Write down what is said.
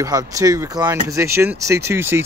You have two reclined positions, two seating.